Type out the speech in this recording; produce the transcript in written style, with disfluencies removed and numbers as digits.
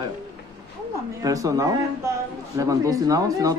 Personal levantou o sinal, sinal.